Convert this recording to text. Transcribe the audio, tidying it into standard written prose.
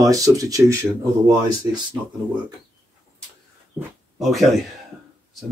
Substitution, otherwise it's not going to work. Okay, so.